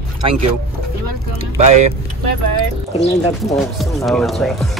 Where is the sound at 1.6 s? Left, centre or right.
Right.